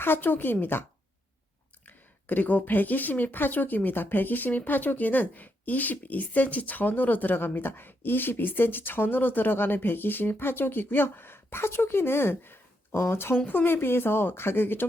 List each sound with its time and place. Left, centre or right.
0.0 s speech: left
2.2 s speech: left
13.3 s speech: left